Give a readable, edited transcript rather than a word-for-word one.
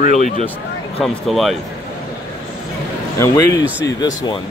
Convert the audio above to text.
Really just comes to life. And wait till you see this one.